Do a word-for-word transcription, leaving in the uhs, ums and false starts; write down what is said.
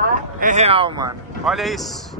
É real, mano. Olha isso.